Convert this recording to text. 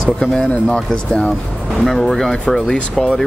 So we'll come in and knock this down. Remember, we're going for a least quality.